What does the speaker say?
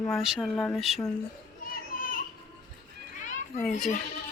মাশাআল্লাহ অনেক সুন্দর। এই যে।